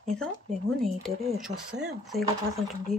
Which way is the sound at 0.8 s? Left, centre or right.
Centre.